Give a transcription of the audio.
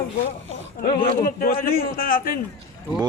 Natin.